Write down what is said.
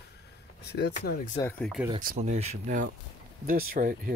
See, that's not exactly a good explanation. Now, this right here.